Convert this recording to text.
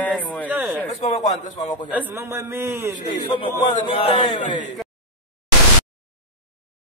Esse mambo é quanto? Esse mambo é quanto? Esse mambo é 1000. Esse mambo é quanto? Não tem, ué.